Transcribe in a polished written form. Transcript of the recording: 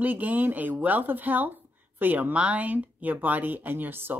Gain a wealth of health for your mind, your body, and your soul.